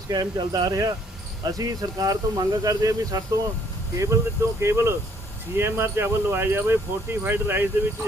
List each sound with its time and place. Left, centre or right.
0.1 s speech: right